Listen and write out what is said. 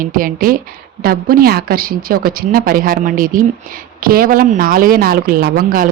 ఏంటి అంటే డబ్బుని ఆకర్షించే ఒక చిన్న పరిహారం అండి. ఇది కేవలం 4 లవంగాలు.